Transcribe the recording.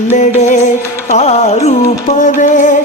ಎಲ್ಲೆಡೆ ಆ ರೂಪವೇ.